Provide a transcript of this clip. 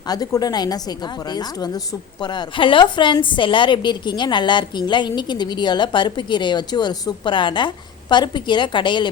அது கூட நான் என்ன சேர்க்க போகிறேன், டேஸ்ட் வந்து சூப்பராக இருக்கும். ஹலோ ஃப்ரெண்ட்ஸ், எல்லோரும் எப்படி இருக்கீங்க? நல்லா இருக்கீங்களா? இன்றைக்கி இந்த வீடியோவில் பருப்பு கீரையை வச்சு ஒரு சூப்பரான பருப்பு கீரை கடையல்.